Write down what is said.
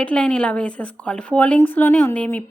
Line ఇలా వేసేసుకోవాలి. ఫోల్డింగ్స్లోనే ఉంది, ఏమి.